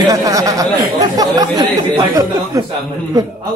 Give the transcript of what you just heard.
Part na ang usapan.